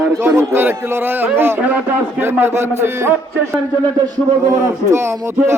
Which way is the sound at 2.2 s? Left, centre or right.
Right.